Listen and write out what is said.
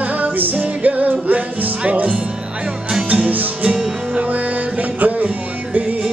Cigarette smoke. I don't Kiss you and me, baby.